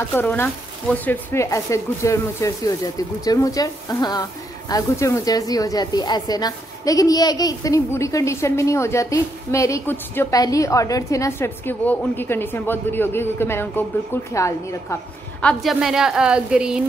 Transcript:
करो ना, वो स्ट्रिप्स फिर ऐसे गुजर मुचर सी हो जाती, गुजर मुचर, हाँ गुजर मुचर सी हो जाती ऐसे ना। लेकिन ये है कि इतनी बुरी कंडीशन में नहीं हो जाती। मेरी कुछ जो पहली ऑर्डर थे ना स्ट्रिप्स की, वो उनकी कंडीशन बहुत बुरी हो गई क्योंकि मैंने उनको बिल्कुल ख्याल नहीं रखा। अब जब मैंने ग्रीन